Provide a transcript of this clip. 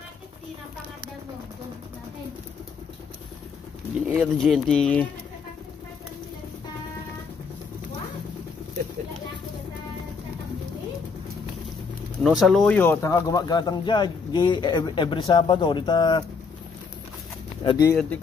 Di GNT. No saluyot, hangga gumagatang dyan, di every Sabado, dita, adi.